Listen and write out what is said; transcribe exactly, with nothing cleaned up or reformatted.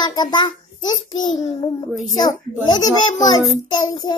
Talk about this being so Right here, a little bit more popcorn. expensive.